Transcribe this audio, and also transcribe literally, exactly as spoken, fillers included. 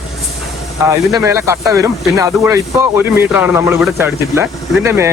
ആ, ഇതിന്റെ മേലെ കട്ട വരും. പിന്നെ അതുകൂടെ ഇപ്പൊ ഒരു മീറ്റർ ആണ് നമ്മൾ ഇവിടെ ചാടിച്ചിട്ടുള്ളത്. ഇതിന്റെ.